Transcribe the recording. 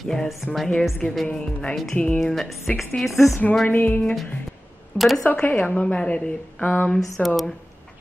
Yes, my hair is giving 1960s this morning, but it's okay. I'm not mad at it. So